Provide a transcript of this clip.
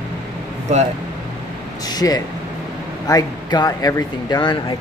But shit, I got everything done. I